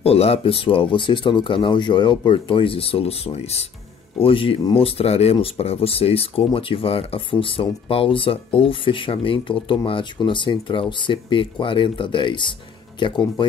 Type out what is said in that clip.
Olá pessoal, você está no canal Joel Portões e Soluções. Hoje mostraremos para vocês como ativar a função pausa ou fechamento automático na central CP4010, que acompanha